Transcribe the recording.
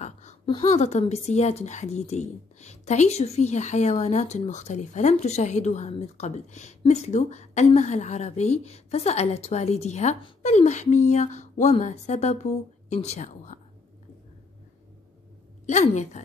محاطة بسياج حديدي تعيش فيها حيوانات مختلفة لم تشاهدها من قبل، مثل المها العربي. فسألت والدها ما المحمية وما سبب إنشاؤها. الآن يا.